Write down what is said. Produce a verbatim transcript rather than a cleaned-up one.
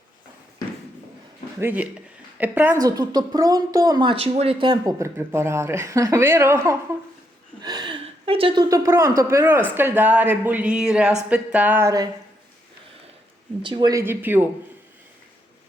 Vedi, è pranzo tutto pronto, ma ci vuole tempo per preparare, vero? È già tutto pronto, però scaldare, bollire, aspettare, ci vuole di più.